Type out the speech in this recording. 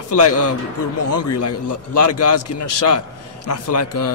I feel like we're more hungry. Like a lot of guys getting their shot, and I feel like